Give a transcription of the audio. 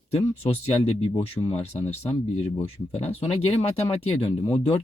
Sosyalde bir boşum var sanırsam. Bir boşum falan. Sonra geri matematiğe döndüm. O 4